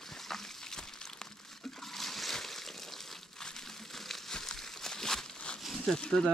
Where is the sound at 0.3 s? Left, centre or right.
Centre.